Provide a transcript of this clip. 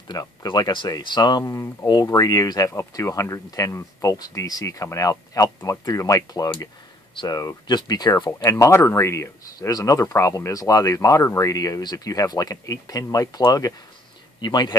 Up. Because like I say, some old radios have up to 110 volts DC coming out through the mic plug. So just be careful. And modern radios, there's another problem is a lot of these modern radios, if you have like an 8-pin mic plug, you might have